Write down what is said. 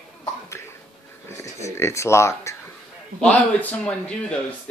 It's locked. Why would someone do those